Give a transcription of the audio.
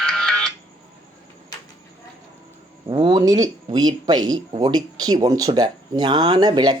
ஊனில் உயிர்ப்பை ஒடுக்கி ஒண்சுடர் ஞான விளக்.